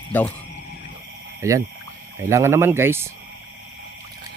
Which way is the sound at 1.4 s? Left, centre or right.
Centre.